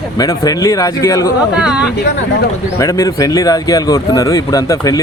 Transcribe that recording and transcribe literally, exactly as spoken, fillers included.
Madam, friendly రాజకీయాలు, madam, మీరు friendly రాజకీయాలు కోరుతున్నారు. ఇప్పుడు అంతా ఫ్రెండ్లీ.